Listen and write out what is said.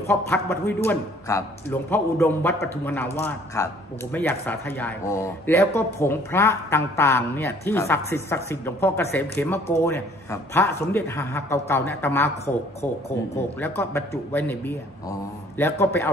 พ่อพัดวัดห้วยด้วน ครับ หลวงพ่ออุดมวัดปทุมนาวาส ครับ โอ้โหไม่อยากสาธยาย โอ้ แล้วก็ผงพระต่างๆเนี่ยที่ศักดิ์สิทธิ์ศักดิ์สิทธิ์หลวงพ่อเกษมเขมโกเนี่ย ครับ พระสมเด็จหักเก่าๆเนี่ยอาตมาโขกโขกโขกโขกแล้วก็บรรจุไว้ในเบี้ย อ๋อ แล้วก็ไปเอา